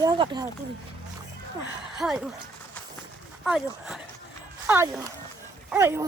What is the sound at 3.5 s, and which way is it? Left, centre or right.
Speech, centre.